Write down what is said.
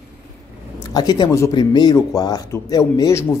Aqui temos o primeiro quarto, é o mesmo.